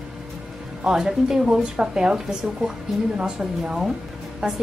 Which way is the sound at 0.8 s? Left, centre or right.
Centre.